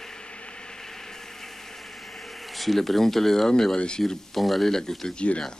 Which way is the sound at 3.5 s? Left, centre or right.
Left.